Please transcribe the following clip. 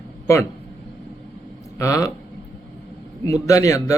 પણ આ મુદ્દાની અંદર.